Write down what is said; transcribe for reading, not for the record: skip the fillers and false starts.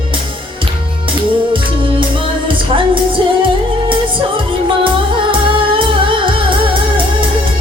무심한 산새 소리만.